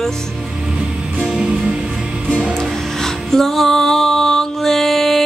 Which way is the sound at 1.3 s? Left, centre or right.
Centre.